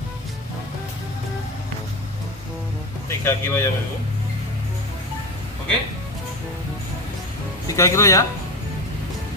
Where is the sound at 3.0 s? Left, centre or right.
Centre.